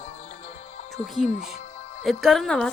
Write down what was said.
Çok iyiymiş. Edgar'ın da var.